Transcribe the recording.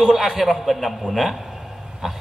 Akhirah, bân lampuna.